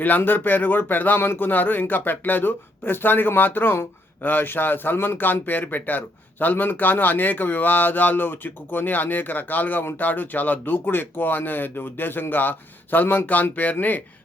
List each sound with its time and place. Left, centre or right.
0.0 s a man's voice: left